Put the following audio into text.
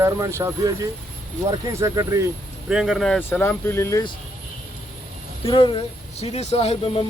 Chairman Shafi Haji, working secretary പ്രിയങ്കരനായ സലാം P lilies, Tirur Seethi Sahib.